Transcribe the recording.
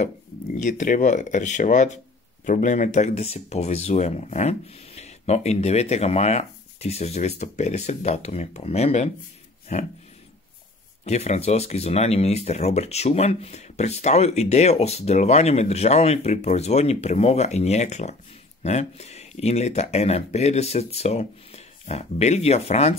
Je treba reševati probleme tako, da se povezujemo. Ne? No, in 9. Maja 1950, datum je pomemben, ne, je francoski zunanji minister Robert Schuman predstavil idejo o sodelovanju med državami pri proizvodnji premoga in jekla. Ne? In leta 51 so Belgija, Francija,